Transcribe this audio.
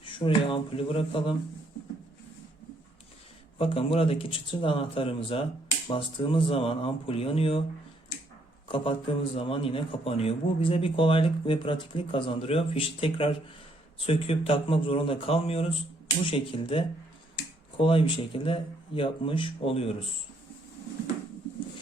Şuraya ampulü bırakalım. Bakın, buradaki çıt çıt anahtarımıza bastığımız zaman ampul yanıyor. Kapattığımız zaman yine kapanıyor. Bu bize bir kolaylık ve pratiklik kazandırıyor. Fişi tekrar söküp takmak zorunda kalmıyoruz. Bu şekilde kolay bir şekilde yapmış oluyoruz.